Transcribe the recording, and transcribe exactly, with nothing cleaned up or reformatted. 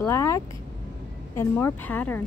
Black and more pattern.